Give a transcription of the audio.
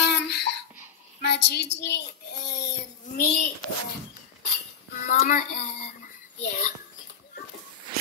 My Gigi and me and Mama and yeah.